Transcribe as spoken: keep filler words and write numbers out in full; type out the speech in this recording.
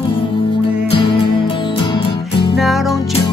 Now don't you